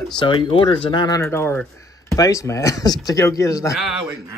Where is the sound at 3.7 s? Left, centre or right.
Centre.